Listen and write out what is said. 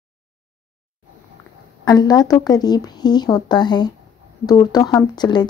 अल्लाह तो करीब ही होता है, दूर तो हम चले।